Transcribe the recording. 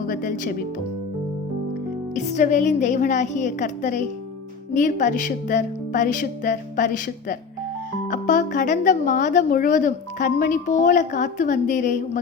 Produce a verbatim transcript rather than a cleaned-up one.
முகத்தில் ஜெபிப்போம். இஸ்ரவேலின் தேவனாகிய கர்த்தரே, நீர் பரிசுத்தர், பரிசுத்தர், பரிசுத்தர். அப்பா, கடந்த மாதம் முழுவதும் கண்மணி போல காத்து வந்தீரே. உமக்கு.